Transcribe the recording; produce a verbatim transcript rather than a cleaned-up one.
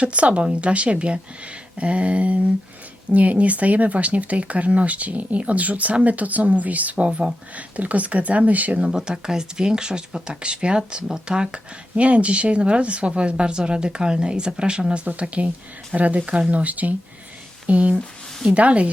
Przed sobą i dla siebie. Nie, nie stajemy właśnie w tej karności i odrzucamy to, co mówi słowo, tylko zgadzamy się, no bo taka jest większość, bo tak świat, bo tak. Nie, dzisiaj naprawdę słowo jest bardzo radykalne i zaprasza nas do takiej radykalności. I, i dalej.